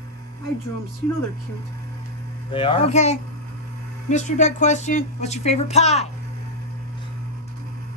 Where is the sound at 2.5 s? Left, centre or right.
Centre.